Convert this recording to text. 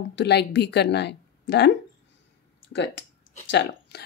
तो लाइक भी करना है। Done, good. चलो।